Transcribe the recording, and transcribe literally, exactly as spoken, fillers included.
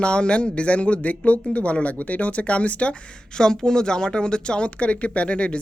না নেন, ডিজাইনগুলো দেখলেও কিন্তু ভালো লাগবে। তো এটা হচ্ছে কামিজটা, সম্পূর্ণ জামাটার মধ্যে চমৎকার একটি প্যাটার্নের।